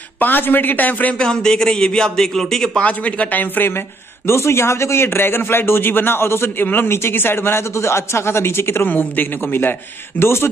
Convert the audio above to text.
5 minute की time frame पे हम देख रहे हैं, ये भी आप देख लो, ठीक है, 5 मिनट का टाइम फ्रेम है दोस्तों। यहाँ पे देखो ये dragon fly doji बना और दोस्तों मतलब नीचे की साइड बना है तो दोस्तों अच्छा खासा नीचे की तरफ मूव देखने को मिला है दोस्तों।